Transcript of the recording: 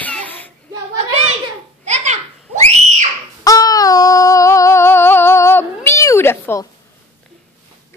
Okay. Oh, beautiful.